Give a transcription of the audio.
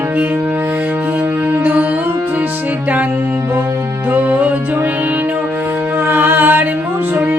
হিন্দু, খ্রিস্টান, বৌদ্ধ, জৈন আর।